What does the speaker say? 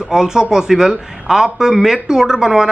Also possible. आप make to order बनवाना।